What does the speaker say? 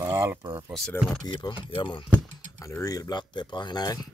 All purpose to them, people. Yeah, man. And the real black pepper, you know.